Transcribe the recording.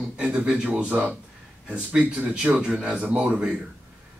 Individuals up and speak to the children as a motivator.